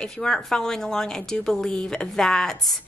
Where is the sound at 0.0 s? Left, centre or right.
Centre.